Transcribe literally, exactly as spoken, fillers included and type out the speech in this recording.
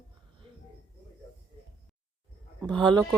ভালো।